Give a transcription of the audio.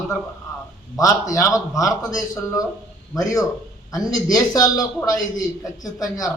యావత్ భారతదేశంలో మరియు అన్ని దేశాల్లో కూడా ఇది ఖచ్చితంగా.